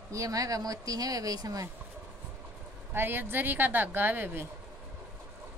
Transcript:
ये मैं का मोती है बेबे इसमें, और ये जरी का धागा है बेबे।